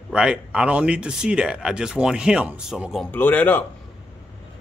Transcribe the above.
Right? I don't need to see that. I just want him. So I'm going to blow that up.